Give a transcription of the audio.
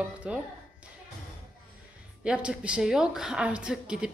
Yoktu. Yapacak bir şey yok. Artık gidip